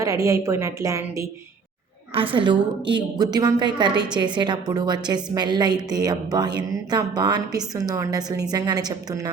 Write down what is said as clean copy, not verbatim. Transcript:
Ready అయిపోయినట్లే అండి. అసలు ఈ గుత్తి వంకాయ కర్రీ చేసేటప్పుడు వచ్చే స్మెల్ అయితే అబ్బా ఎంత బాగా అనిపిస్తుందో అండి, అసలు నిజంగానే చెప్తున్నా.